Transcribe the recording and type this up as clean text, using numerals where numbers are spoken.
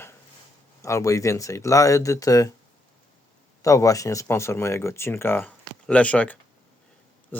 Albo i więcej dla Edyty. To właśnie sponsor mojego odcinka, Leszek.